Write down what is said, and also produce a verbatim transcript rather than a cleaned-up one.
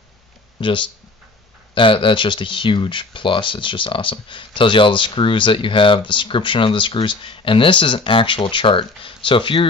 Just that, that's just a huge plus. It's just awesome. It tells you all the screws that you have, description of the screws, and this is an actual chart. So if you're